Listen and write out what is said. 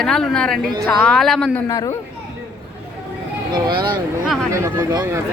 జనాలు ఉన్నారండి, చాలా మంది ఉన్నారు.